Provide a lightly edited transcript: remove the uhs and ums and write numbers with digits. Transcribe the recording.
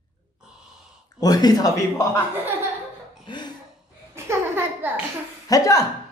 Ui, thở phì phò. Hết chưa?